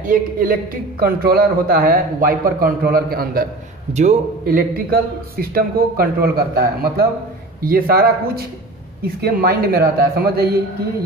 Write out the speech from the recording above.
एक electric controller होता है वाइपर कंट्रोलर के अंदर, जो इलेक्ट्रिकल सिस्टम को कंट्रोल करता है। मतलब ये सारा कुछ इसके माइंड में रहता है। समझ जाइए कि।